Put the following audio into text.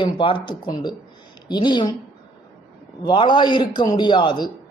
பார்த்து கொண்டு இனியும் வாளாயிருக்க முடியாது.